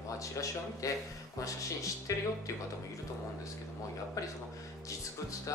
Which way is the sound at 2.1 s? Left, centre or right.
Left.